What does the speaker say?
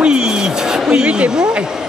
Oui, Oui, t'es bon.